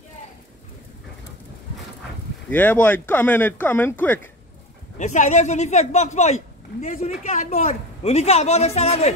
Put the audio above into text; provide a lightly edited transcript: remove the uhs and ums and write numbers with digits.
Yeah, boy, it coming quick. Inside there's only fake box, boy. There's only cardboard. Only cardboard inside.